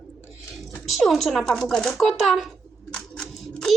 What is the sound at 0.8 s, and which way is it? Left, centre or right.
Speech, centre.